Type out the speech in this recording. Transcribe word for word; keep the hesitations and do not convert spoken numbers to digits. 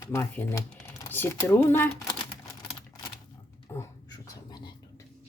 Мафіни Сітруна. О, що це в мене тут?